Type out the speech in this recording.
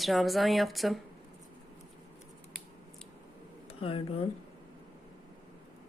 Trabzan yaptım. Pardon.